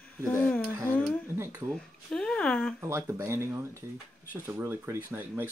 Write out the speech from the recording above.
Look at that pattern. Isn't that cool? Yeah. I like the banding on it too. It's just a really pretty snake. It makes